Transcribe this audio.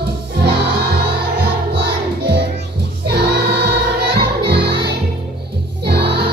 Star of wonder, star of night, star.